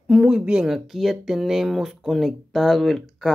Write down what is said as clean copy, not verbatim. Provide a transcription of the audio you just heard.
Muy bien, aquí ya tenemos conectado el